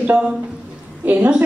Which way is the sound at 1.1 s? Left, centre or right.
Right.